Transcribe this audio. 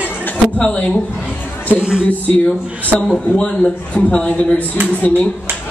Compelling to introduce to you, someone compelling to introduce to you this evening.